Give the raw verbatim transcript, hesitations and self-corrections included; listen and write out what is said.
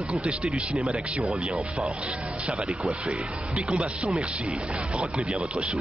Incontesté du cinéma d'action revient en force. Ça va décoiffer. Des combats sans merci. Retenez bien votre souffle.